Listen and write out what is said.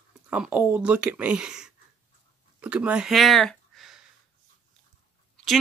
I'm old, look at me. Look at my hair.